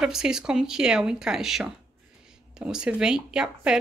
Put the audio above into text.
Pra vocês como que é o encaixe, ó. Então, você vem e aperta.